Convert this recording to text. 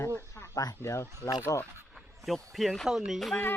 ไป เดี๋ยวเราก็จบเพียงเท่านี้